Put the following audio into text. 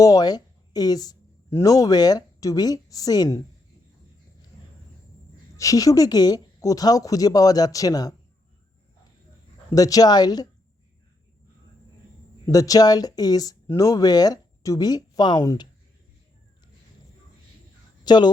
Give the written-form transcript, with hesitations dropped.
Boy is nowhere to be seen. শিশুটিকে কোথাও খুঁজে পাওয়া যাচ্ছে না। The child is nowhere to be found. চলো।